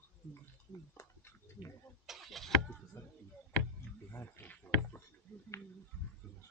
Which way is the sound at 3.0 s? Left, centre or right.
Left.